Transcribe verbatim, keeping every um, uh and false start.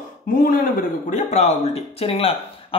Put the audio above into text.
மூணுன்னு இருக்கக்கூடிய ப்ராபபிலிட்டி, சரிங்களா?